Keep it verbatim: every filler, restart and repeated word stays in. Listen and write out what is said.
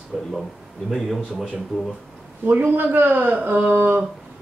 Quite long. 你们有用什么 shampoo 吗？我用那个呃。